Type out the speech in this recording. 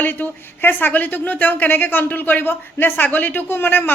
সেই ছাগলীটোকনো তেওঁ কেনেকৈ কণ্ট্ৰল কৰিব? নে ছাগলীটোকো মানে?